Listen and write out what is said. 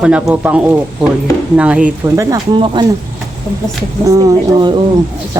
Ko na po pang ukol ng hipon. Ba't na, kumuha ka na. Pang plastic, plastic na ito. Oo.